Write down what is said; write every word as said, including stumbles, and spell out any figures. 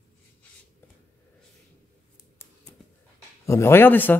Non mais regardez ça.